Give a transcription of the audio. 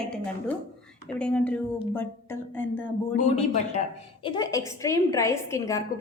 Item കണ്ടു. ഇവിടെ കണ്ടൊരു ബട്ടർ, എന്താ, ബോഡി ബട്ടർ. ഇത് എക്സ്ട്രീം ഡ്രൈ സ്കിൻകാർക്ക്.